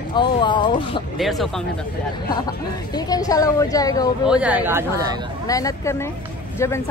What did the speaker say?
Oh wow, 150 कम है 10,000। ठीक है, इंशाल्लाह हो जाएगा, वो भी हो जाएगा, आज हो जाएगा। मेहनत करने जब इंसान।